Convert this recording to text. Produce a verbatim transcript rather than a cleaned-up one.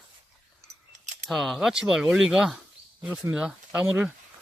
자, 까치발 원리가 이렇습니다. 나무를.